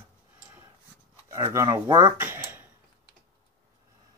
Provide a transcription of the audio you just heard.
are going to work.